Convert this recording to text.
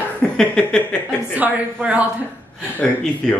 I'm sorry for all the Ethiopia.